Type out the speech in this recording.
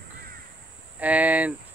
And